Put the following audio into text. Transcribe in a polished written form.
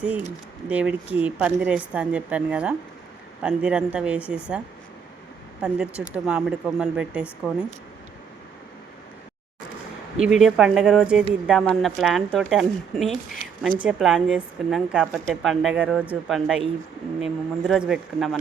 దేవుడికి పందిరేస్తా అని చెప్పాను కదా, పందిరంతా వేసేసా. పందిరి చుట్టూ మామిడి కొమ్మలు పెట్టేసుకొని ఈ వీడియో పండగ రోజే తీద్దామన్న ప్లాన్ తోటి అన్నీ మంచిగా ప్లాన్ చేసుకున్నాం. కాకపోతే పండగ రోజు ఈ మేము ముందు రోజు పెట్టుకున్నాం.